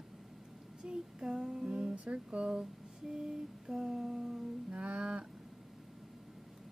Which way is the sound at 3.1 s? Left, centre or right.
Right.